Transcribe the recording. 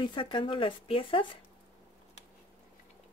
Estoy sacando las piezas.